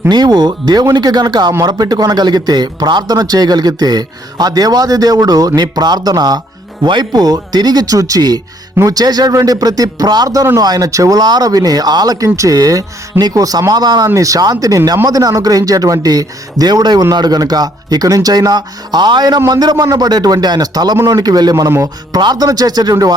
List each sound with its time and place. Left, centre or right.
0.1 s a man's voice: right
6.8 s a man's voice: right
14.2 s a man's voice: right